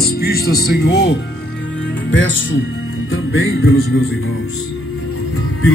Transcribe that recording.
Pistas, Senhor, peço também pelos meus irmãos.